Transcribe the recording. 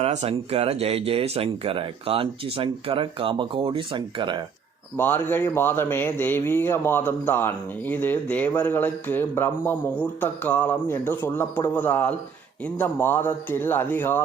சங்கர ஜெய ஜெய சங்கர, காஞ்சி சங்கர காமகோடி சங்கர. மார்கழி மாதமே தெய்வீக மாதம்தான். இது தேவர்களுக்கு பிரம்ம முகூர்த்த காலம் என்று சொல்லப்படுவதால் இந்த மாதத்தில் அதிகாலை.